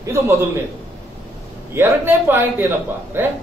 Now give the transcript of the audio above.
ಇದು ಮೊದಲನೇದು. ಎರಡನೇ ಪಾಯಿಂಟ್ ಏನಪ್ಪಾ ಅಂದ್ರೆ,